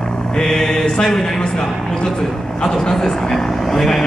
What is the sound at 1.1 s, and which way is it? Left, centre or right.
Speech, centre.